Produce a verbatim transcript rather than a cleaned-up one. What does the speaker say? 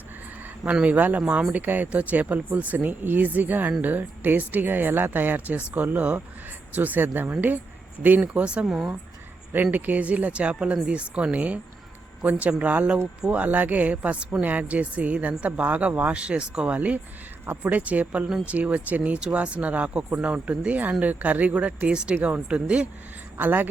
మనం ఇవాళ మామిడికాయతో చేపల పులుసుని ఈజీగా అండ్ టేస్టీగా ఎలా తయారు చేసుకోవాలో చూసేద్దామండి. దీనికోసము రెండు కేజీల చేపలను తీసుకొని కొంచెం రాళ్ళ ఉప్పు అలాగే పసుపుని యాడ్ చేసి ఇదంతా బాగా వాష్ చేసుకోవాలి. అప్పుడే చేపల నుంచి వచ్చే నీచు వాసన రాకోకుండా ఉంటుంది అండ్ కర్రీ కూడా టేస్టీగా ఉంటుంది. అలాగే.